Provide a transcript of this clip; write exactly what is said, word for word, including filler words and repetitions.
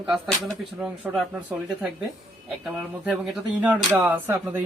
কাজ থাকবে না, পিছনের অংশটা আপনার সলিডে থাকবে এক কালারের মধ্যে, এবং এটাতে ইনার দেওয়া আছে আপনাদের।